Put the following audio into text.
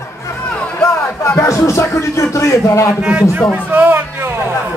Perso un sacco di diottrie tra l'altro questa storia.